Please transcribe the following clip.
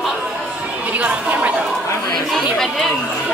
But you got on camera though. I did.